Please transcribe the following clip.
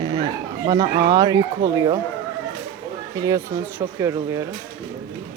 Bana ağır yük oluyor. Biliyorsunuz çok yoruluyorum.